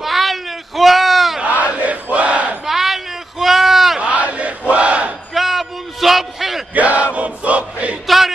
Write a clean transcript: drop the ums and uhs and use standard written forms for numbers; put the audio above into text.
مع الاخوان، مع الاخوان، مع الاخوان، مع الاخوان. جابوا صبحي، جابوا صبحي. وطارق.